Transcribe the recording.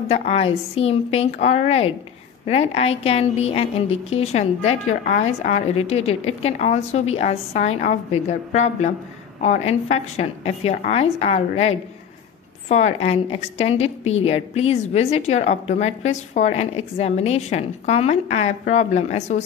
The eyes seem pink or red. Red eye can be an indication that your eyes are irritated. It can also be a sign of bigger problem or infection. If your eyes are red for an extended period, please visit your optometrist for an examination. Common eye problem associated.